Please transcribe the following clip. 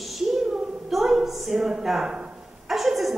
Той сирота. А що це значить?